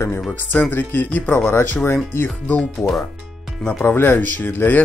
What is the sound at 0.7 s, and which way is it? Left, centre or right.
Speech, left.